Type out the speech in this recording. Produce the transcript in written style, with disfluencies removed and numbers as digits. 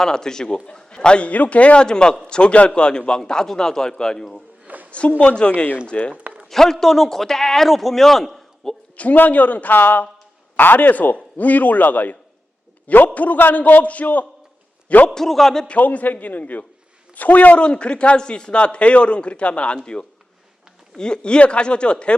하나 드시고. 아, 이렇게 해야지 막 저기 할 거 아니요. 막 나도 나도 할 거 아니요. 순번정이에요, 이제. 혈도는 그대로 보면 중앙혈은 다 아래에서 위로 올라가요. 옆으로 가는 거 없이요. 옆으로 가면 병 생기는 게요. 소혈은 그렇게 할 수 있으나 대혈은 그렇게 하면 안 돼요. 이해 가시겠죠?